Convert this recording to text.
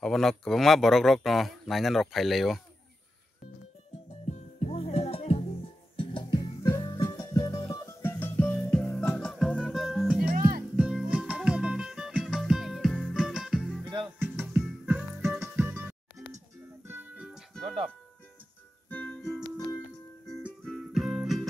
Obono kwbangma borok rok no nainani rok phailaio.